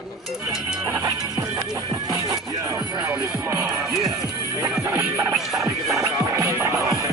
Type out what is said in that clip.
Yeah.